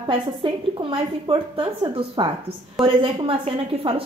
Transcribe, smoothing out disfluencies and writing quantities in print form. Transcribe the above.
Peça sempre com mais importância dos fatos. Por exemplo, uma cena que fala